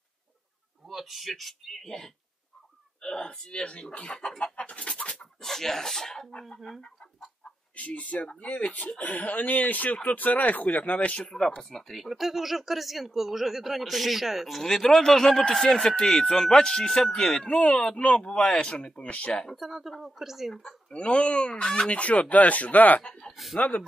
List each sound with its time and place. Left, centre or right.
0.8 s speech: centre
3.0 s speech: centre
4.4 s chicken: left
5.4 s speech: centre
7.7 s speech: left
11.2 s speech: centre
12.1 s speech: centre
14.6 s speech: centre
17.5 s speech: left
19.5 s speech: centre
20.9 s speech: left
23.3 s speech: centre